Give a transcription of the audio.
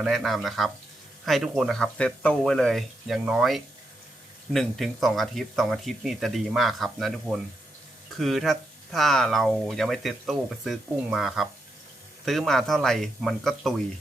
แนะนำนะครับ ให้ทุกคนนะครับเซตตู้ไว้เลยอย่างน้อย 1-2 อาทิตย์ 2 อาทิตย์นี่จะดีมากครับนะทุกคน คือถ้าเรายังไม่เซตตู้ไปซื้อกุ้งมาครับ ซื้อมาเท่าไหร่มันก็ตุย